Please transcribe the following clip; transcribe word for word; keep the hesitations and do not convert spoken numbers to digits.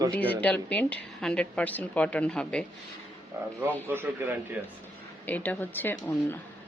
Digital print, hundred percent cotton হবে। আর রং কষের guarantee আছে। এটা হচ্ছে ওড়না।